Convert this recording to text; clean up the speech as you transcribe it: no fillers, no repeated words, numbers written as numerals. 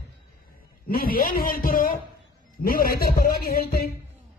ನೀವ್ ಏನ್ ಹೇಳ್ತೀರೋ, ನೀವು ರೈತರ ಪರವಾಗಿ ಹೇಳ್ತೀರಿ.